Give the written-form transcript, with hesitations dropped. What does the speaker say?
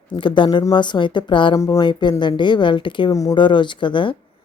ఇంకా ధనుర్మాసం అయితే ప్రారంభం అయిపోయిందండి. వేళటికి మూడో రోజు కదా.